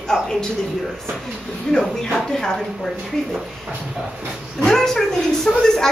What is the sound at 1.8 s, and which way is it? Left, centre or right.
Speech, centre.